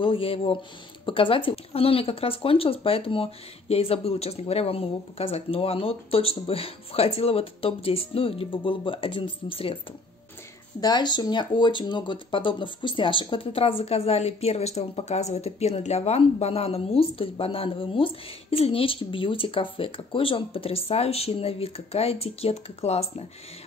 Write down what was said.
Я его показать. Оно у меня как раз кончилось, поэтому я и забыла, честно говоря, вам его показать. Но оно точно бы входило в этот топ-10, ну, либо было бы 11-м средством. Дальше у меня очень много вот подобных вкусняшек в этот раз заказали. Первое, что я вам показываю, это пена для ванн, банана мусс, то есть банановый мусс из линейки Beauty Cafe. Какой же он потрясающий на вид, какая этикетка классная.